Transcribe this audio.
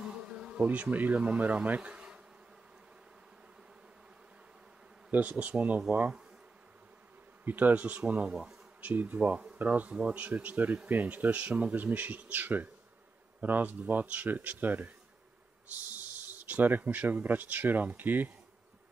Policzmy, ile mamy ramek. To jest osłonowa i to jest osłonowa, czyli 2. Raz, 2, 3, 4, 5. To jeszcze mogę zmieścić 3. Raz, 2, 3, 4. Z czterech muszę wybrać 3 ramki.